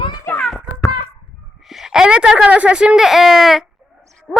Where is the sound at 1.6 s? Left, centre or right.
Centre.